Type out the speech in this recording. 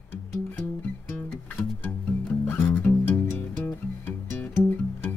(no speech)